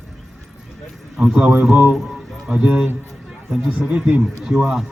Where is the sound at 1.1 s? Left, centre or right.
Centre.